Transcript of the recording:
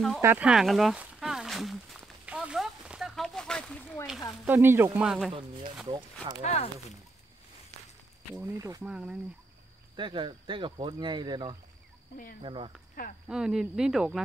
ตัดห่างกันวะ ค่ะ ออกดกแต่เขาบ่ค่อยติดหน่วยค่ะ ต้นนี้ดกมากเลย ต้นนี้ดกคักหลายเลยพุ่น โอ้ นี่ดกมากนะนี่ แต่ก็ผลใหญ่เลยเนาะ แม่น แม่นบ่ ค่ะ เออ นี่ดกนะ